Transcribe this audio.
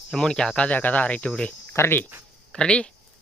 Monica ஆக்காத ஆக்காதா, right விடு. கரடி கரடி.